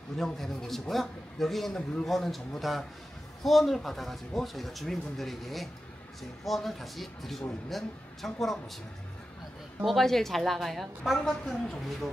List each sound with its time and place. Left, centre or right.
0.2 s speech: centre
9.8 s speech: centre